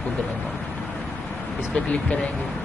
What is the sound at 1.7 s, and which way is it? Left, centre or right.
Speech, left.